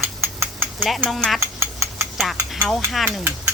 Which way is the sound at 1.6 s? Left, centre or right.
Right.